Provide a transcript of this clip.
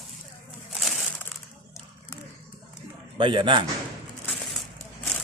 ใบยะนาง